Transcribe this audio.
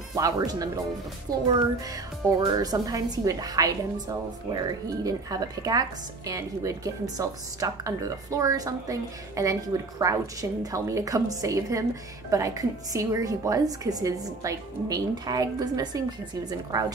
Flowers in the middle of the floor, or sometimes he would hide himself where he didn't have a pickaxe and he would get himself stuck under the floor or something, and then he would crouch and tell me to come save him, but I couldn't see where he was because his like name tag was missing because he was in crouch.